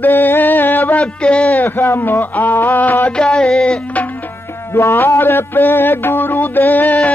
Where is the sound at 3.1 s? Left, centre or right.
Centre.